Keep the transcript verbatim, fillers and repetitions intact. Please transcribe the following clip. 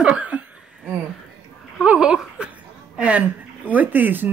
Mm. Oh. And with these